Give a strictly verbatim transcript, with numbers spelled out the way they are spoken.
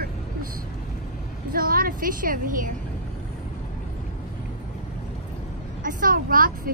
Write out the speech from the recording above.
There's, there's a lot of fish over here. I saw rockfish.